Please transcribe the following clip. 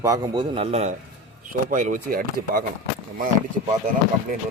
பார்க்கும்போது நல்ல சோப்பாயில் வச்சு அடித்து பார்க்கணும். இந்த மாதிரி அடித்து பார்த்தா தான் கம்ப்ளைண்ட்.